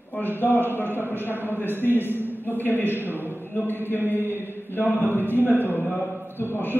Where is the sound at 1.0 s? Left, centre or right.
Left.